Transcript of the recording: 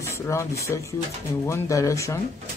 Round the circuit in one direction.